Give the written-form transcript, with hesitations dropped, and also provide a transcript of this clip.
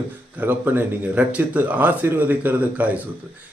தகப்பனை நீங்க ரட்சித்து ஆசீர்வதிக்கிறதுக்காய் ஸ்தோத்திரம்.